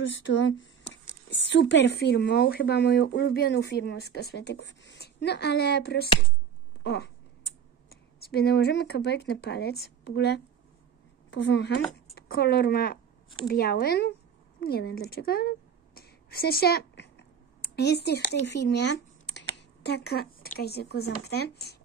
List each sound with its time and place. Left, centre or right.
0.0 s speech: left
6.8 s a sound: left
7.9 s speech: left